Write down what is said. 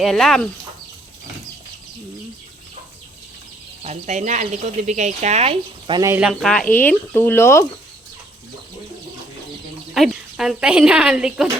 Alam. Pantay na ang likod ni Bikay Kay. Panay lang kain, tulog. Ay, pantay na ang likod.